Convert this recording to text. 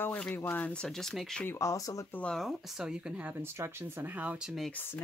Everyone. So just make sure you also look below so you can have instructions on how to make